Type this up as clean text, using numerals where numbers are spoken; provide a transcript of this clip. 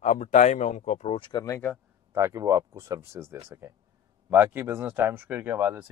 अब टाइम है उनको अप्रोच करने का ताकि वो आपको सर्विसेज दे सकें। बाकी business time square के हवाले से।